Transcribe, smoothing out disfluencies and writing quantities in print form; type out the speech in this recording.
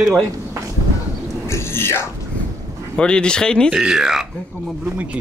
Ja. Hoorde je die scheet niet? Ja. Kijk, kom een bloemetje.